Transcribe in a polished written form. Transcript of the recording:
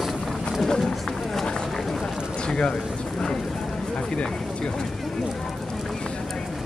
違うよ。明らかに違う。